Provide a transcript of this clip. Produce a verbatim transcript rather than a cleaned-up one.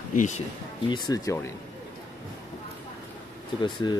异形一四九零，这个是。